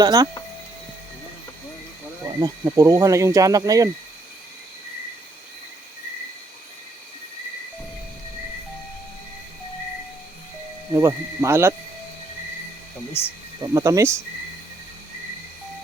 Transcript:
Wala na? Wala na. Napuruhan na yung tiyanak na yun. Ano ba? Maalat? Tamis. Matamis?